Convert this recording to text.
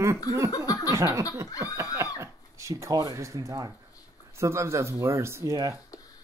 She caught it just in time. Sometimes that's worse. Yeah.